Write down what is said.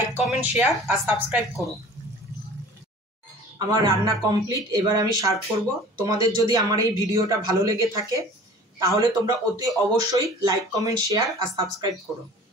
Like, comment, share আর subscribe করো। আমার রান্না কমপ্লিট, এবার আমি সার্ভ করব। তোমাদের যদি আমার এই ভিডিওটা ভালো লেগে থাকে তাহলে তোমরা অতি অবশ্যই like, comment, share আর সাবস্ক্রাইব করো।